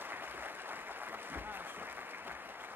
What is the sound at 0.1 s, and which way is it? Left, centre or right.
Applause, right.